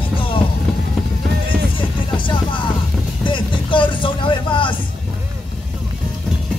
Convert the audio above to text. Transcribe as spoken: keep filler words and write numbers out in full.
Enciende la llama de este corso una vez más.